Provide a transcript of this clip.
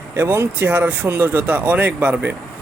এবং চেহারার সৌন্দর্যতা অনেক বাড়বে।